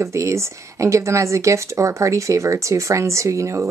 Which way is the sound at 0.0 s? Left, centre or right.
Right.